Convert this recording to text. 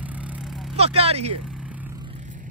Fuck out of here.